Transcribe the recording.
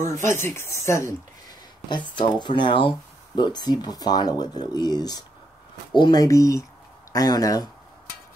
5, 6, 7. That's all for now. Let's see the final of it at least. Or maybe, I don't know.